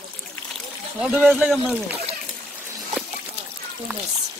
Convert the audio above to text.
সব ডুবে আসলে কেমন হইব?